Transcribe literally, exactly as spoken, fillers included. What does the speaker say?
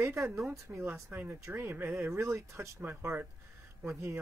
Made that known to me last night in a dream, and it really touched my heart when he.